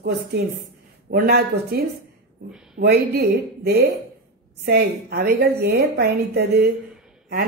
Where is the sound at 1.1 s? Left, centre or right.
Right.